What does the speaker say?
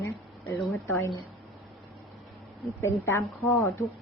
นะเป็นรูมาตอยเนี่ย มันเป็นตามข้อทุก